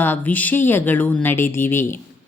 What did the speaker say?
ವಿಷಯಗಳು ನಡೆದಿವೆ.